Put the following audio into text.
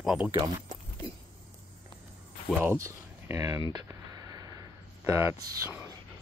Bubblegum welds, and that's